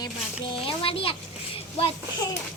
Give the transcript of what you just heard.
บอกแล้วว่าเรียกว่า